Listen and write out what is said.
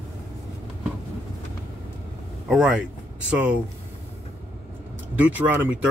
All right, so Deuteronomy